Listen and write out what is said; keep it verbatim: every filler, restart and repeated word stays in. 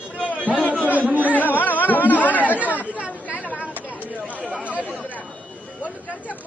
கழகத்துடைய முன்னுரிமை.